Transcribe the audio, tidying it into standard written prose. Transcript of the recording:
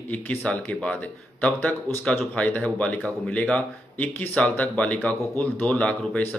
21 साल के बाद, तब तक उसका जो फायदा है वो बालिका को मिलेगा। 21 साल तक बालिका को कुल 2 लाख रुपए।